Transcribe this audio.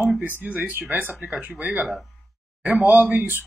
Pesquisa aí, se tiver esse aplicativo aí, galera. Removem.